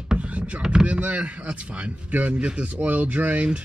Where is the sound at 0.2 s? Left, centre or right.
Right.